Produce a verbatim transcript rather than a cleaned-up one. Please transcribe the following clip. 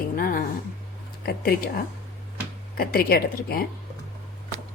பார்த்திங்கன்னா நான் கத்திரிக்காய் கத்திரிக்காய் எடுத்திருக்கேன்.